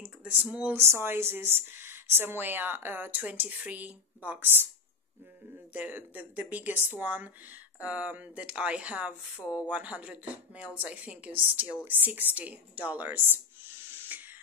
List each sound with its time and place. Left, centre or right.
0.2 s speech: centre
0.7 s speech: right
5.7 s speech: right
14.1 s steam: right